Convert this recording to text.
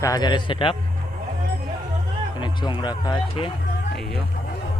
হাজারের set up, এখানে চোঙ রাখা আছে। এই যে।